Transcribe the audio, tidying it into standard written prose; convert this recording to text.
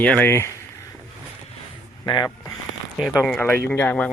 อะไร นะครับ ไม่ต้องอะไรยุ่งยากมาก